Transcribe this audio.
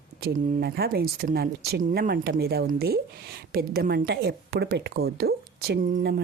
చిన్నగా వేయిస్తున్నాను. చిన్న మంట మీద ఉంది, పెద్ద మంట ఎప్పుడు పెట్టుకోవద్దు, చిన్న.